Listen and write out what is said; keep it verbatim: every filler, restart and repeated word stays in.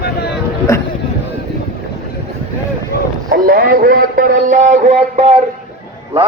আল্লাহু আকবার, আল্লাহু আকবার।